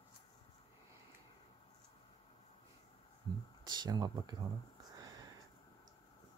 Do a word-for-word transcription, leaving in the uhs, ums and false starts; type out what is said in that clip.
음? 치약 맛 같기도 하나?